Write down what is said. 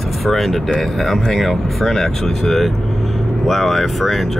A friend today. I'm hanging out with a friend actually today. Wow, I have friends.